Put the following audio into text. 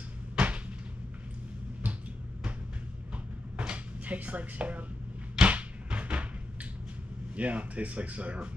Tastes like syrup. Yeah, it tastes like syrup.